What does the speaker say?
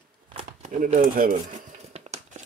And it does have a